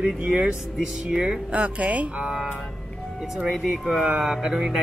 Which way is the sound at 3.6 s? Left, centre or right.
Centre.